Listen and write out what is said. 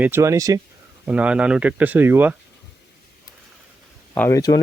વેચવાની છે. અને આ નાનું ટ્રેક્ટર છે યુવા, આ વેચવાનું.